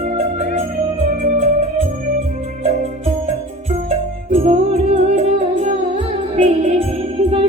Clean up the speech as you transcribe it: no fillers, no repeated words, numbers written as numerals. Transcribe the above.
বড়।